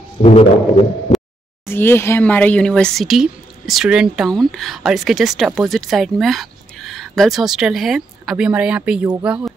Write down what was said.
ये है हमारा university student town और इसके just opposite side में गर्ल्स हॉस्टल है। अभी हमारा यहाँ पे योगा हो।